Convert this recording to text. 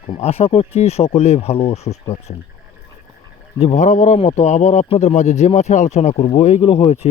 আশা করছি সকলে ভালো ও সুস্থ আছেন। যে বরাবরের মতো আবার আপনাদের মাঝে যে মাছের আলোচনা করব, এইগুলো হয়েছে।